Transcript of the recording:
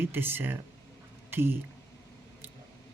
Ті.